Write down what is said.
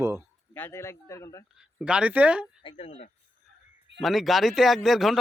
গাড়িতে মানে গাড়িতে 1-1.5 ঘন্টা।